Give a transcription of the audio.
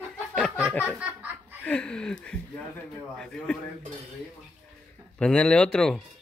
Ya se me vació fresco encima. Ponerle otro.